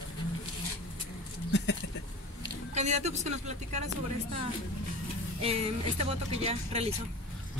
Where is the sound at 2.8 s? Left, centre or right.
Right.